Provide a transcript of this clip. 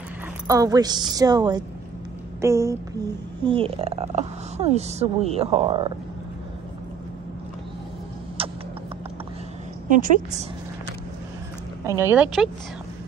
Oh, we're so a baby. Yeah, oh, sweetheart. And treats? I know you like treats.